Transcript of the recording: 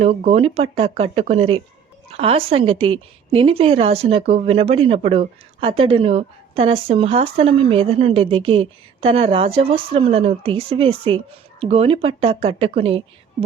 గోనిపట్ట కట్టుకొనిరి. ఆ సంగతి నినివే రాజునకు వినబడినప్పుడు అతడును తన సింహాసనము మీద నుండి దిగి తన రాజవస్త్రములను తీసివేసి గోనిపట్ట కట్టుకుని.